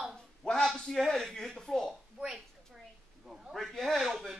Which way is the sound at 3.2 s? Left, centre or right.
Centre.